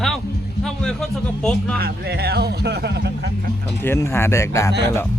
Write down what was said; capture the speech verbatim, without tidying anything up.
เอ้าทำไมคนสกปรกเนาะ อาบแล้ว คอนเทนต์หาแดกดากไปหรอ